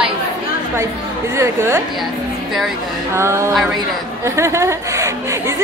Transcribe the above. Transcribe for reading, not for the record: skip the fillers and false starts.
Spicy. Is it good? Yes, it's very good. Oh. I rate it. Is